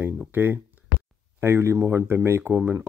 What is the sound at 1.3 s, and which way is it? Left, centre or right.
Speech, right.